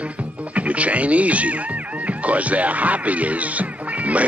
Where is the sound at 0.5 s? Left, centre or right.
Right.